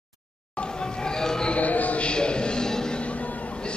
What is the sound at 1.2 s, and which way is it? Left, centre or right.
Siren, left.